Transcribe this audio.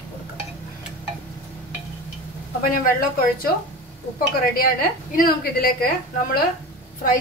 കൊടുക്കാം. അപ്പോൾ ഞാൻ വെള്ളമൊക്കെ ഒഴിച്ചു, ഉപ്പൊക്കെ റെഡിയാണ്. ഇനി നമുക്കിതിലേക്ക് നമ്മൾ ഫ്രൈ